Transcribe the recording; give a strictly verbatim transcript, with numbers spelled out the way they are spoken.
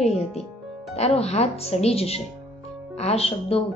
હતી, તારો હાથ સડી જશે. આ શબ્દો.